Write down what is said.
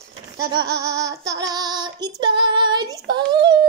Ta-da! Ta-da! It's mine! It's mine!